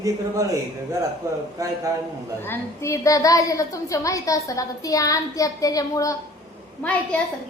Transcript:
लेकरं बाळ आहे घरात, काय काय म्हणून लागलं. आणि ती दाजीला तुमच्या माहित असेल आता, ती आणत्यात त्याच्यामुळं माहिती असेल.